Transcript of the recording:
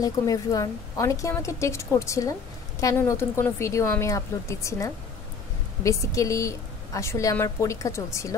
আলাইকুম এভরিওয়ান। অনেকেই আমাকে টেক্সট করছিলেন কেন নতুন কোনো ভিডিও আমি আপলোড দিচ্ছি না। বেসিক্যালি আসলে আমার পরীক্ষা চলছিল।